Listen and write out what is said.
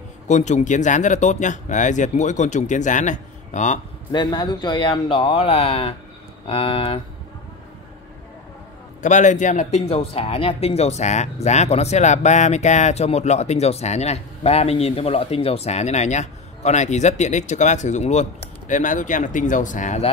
Côn trùng kiến gián rất là tốt nhá. Đấy, diệt muỗi côn trùng kiến gián này. Đó, lên mã giúp cho em đó là các bác lên cho em là tinh dầu sả nhá, tinh dầu sả, giá của nó sẽ là 30k cho một lọ tinh dầu sả như này, 30.000 cho một lọ tinh dầu sả như này nhá. Con này thì rất tiện ích cho các bác sử dụng luôn. Lên mã giúp cho em là tinh dầu sả, giá.